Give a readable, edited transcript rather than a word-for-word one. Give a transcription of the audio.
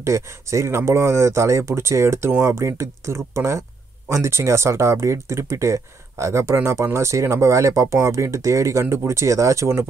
சரி நம்மளும் அந்த தலையை பிடிச்சி எடுத்துருவோம் அப்படின்ட்டு திருப்பின வந்துச்சுங்க அசால்ட்டாக. அப்படியே திருப்பிட்டு அதுக்கப்புறம் என்ன பண்ணலாம், சரி நம்ம வேலையை பார்ப்போம் அப்படின்ட்டு தேடி கண்டுபிடிச்சி ஏதாச்சும் ஒன்று.